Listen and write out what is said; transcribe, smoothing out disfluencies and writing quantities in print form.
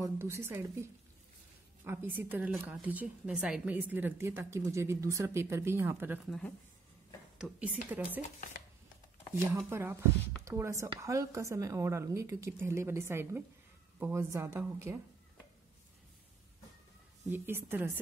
और दूसरी साइड भी आप इसी तरह लगा दीजिए। मैं साइड में इसलिए रख दिया ताकि मुझे भी दूसरा पेपर भी यहाँ पर रखना है। तो इसी तरह से यहाँ पर आप थोड़ा सा हल्का सा मैं और डालूंगी क्योंकि पहले वाली साइड में बहुत ज़्यादा हो गया। ये इस तरह से।